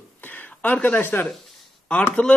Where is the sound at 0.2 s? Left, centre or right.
Left.